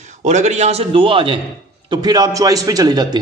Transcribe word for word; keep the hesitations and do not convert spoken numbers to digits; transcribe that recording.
और अगर यहाँ से दो आ जाएं तो फिर आप चॉइस पे चले जाते हैं।